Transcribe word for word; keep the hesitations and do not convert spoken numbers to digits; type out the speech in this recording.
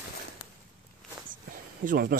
These ones must